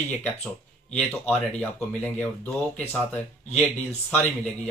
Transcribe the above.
ये कैप्सूल, ये तो ऑलरेडी आपको मिलेंगे और दो के साथ ये डील सारी मिलेगी।